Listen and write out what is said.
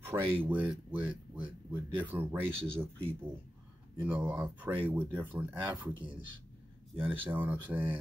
Prayed with different races of people. You know, I've prayed with different Africans. You understand what I'm saying?